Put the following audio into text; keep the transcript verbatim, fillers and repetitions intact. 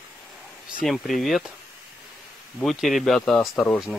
Всем привет. Будьте, ребята, осторожны.